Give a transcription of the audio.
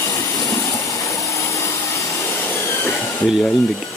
Реально.